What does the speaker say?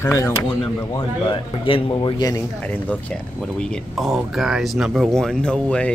Kind of don't want number one, but we're getting what we're getting. I didn't look yet. What do we get? Oh, guys, number one. No way.